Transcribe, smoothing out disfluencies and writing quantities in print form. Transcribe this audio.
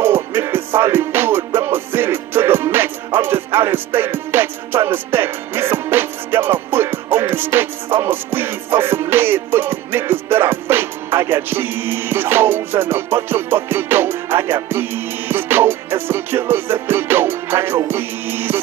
Memphis, Hollywood, represented to the max. I'm just out here stating facts, trying to stack me some base. Got my foot on you snakes. I'ma squeeze out some lead for you niggas that I fake. I got cheese, hoes, and a bunch of fucking dough. I got peas, coke, and some killers at the door. Hydro weed.